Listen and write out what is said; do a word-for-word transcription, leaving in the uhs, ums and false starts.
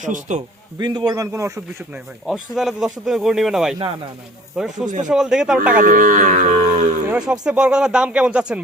সুস্থ, বিন্দু পরিমাণ কোনো অসুখ বিসুখ নাই ভাই। অসুস্থ হলে তো দর্শক তুমি গরু নেবে না ভাই। না না না না। দর্শক সুস্থ সবল দেখে তারপর টাকা দেবে। এবার সবচেয়ে বড় কথা, দাম কেমন চাচ্ছেন?